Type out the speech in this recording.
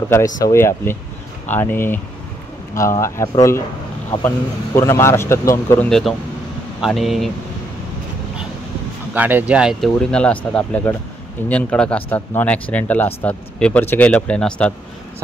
करायची सवय आहे आपली. आणि ॲप्रोल आपण पूर्ण महाराष्ट्रात लोन करून देतो आणि गाड्या ज्या आहेत ते ओरिजिनल असतात आपल्याकडं, इंजन कडक असतात, नॉन ॲक्सिडेंटल असतात, पेपरचे काही लफडे नसतात.